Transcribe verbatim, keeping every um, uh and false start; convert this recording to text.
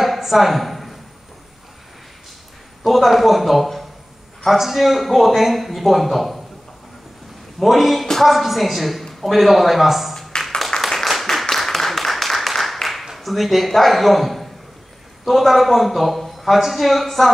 さんい、トータルポイントはちじゅうごてんにポイント、森和樹選手、おめでとうございます。続いてだいよんい、トータルポイントはちじゅうさん。